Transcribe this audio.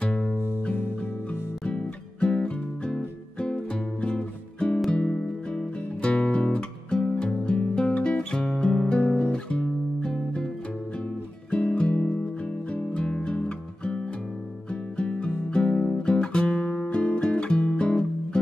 (no speech)